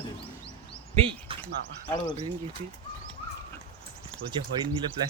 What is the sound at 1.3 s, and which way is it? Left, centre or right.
Speech, centre.